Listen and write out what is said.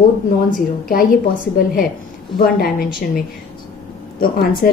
वो non zero, क्या ये पॉसिबल है वन डायमेंशन में? तो आंसर।